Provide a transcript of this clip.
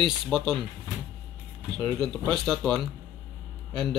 This button. So you're going to press that one, and